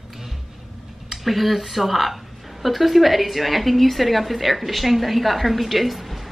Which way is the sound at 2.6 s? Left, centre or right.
Centre.